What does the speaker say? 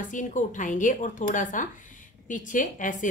Machine को उठाएंगे और थोड़ा सा पीछे ऐसे।